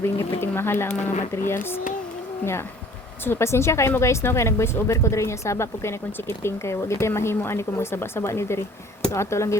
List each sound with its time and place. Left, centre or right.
0.0 s speech: left
7.1 s speech: left
9.1 s speech: left